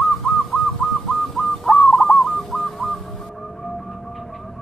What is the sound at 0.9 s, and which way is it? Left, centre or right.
Bird, centre.